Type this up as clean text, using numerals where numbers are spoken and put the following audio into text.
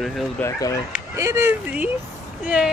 The hills back on. It is Easter.